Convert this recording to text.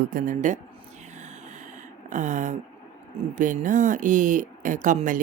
വെക്കുന്നുണ്ട്. പിന്നെ ഈ കമ്മൽ.